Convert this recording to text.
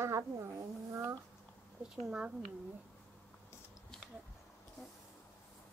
ครับไหนเนาะ question mark ไหน